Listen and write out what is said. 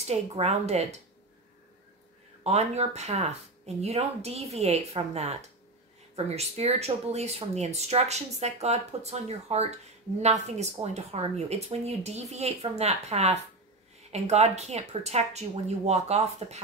Stay grounded on your path and you don't deviate from that, from your spiritual beliefs, from the instructions that God puts on your heart, nothing is going to harm you. It's when you deviate from that path and God can't protect you when you walk off the path.